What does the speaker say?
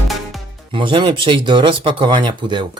Możemy przejść do rozpakowania pudełka.